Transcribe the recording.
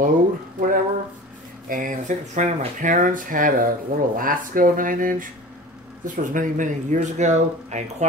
Load, whatever. And I think a friend of my parents had a little Lasko 9-inch. This was many, many years ago. I inquired.